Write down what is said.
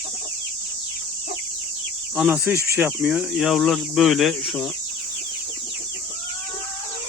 Anası hiçbir şey yapmıyor. Yavrular böyle şu an.